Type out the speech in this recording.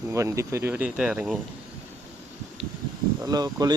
വണ്ടി പരിപാടിയായിട്ട് ഇറങ്ങി. ഹലോ കൊളി.